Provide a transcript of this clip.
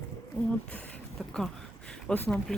От така. В основному.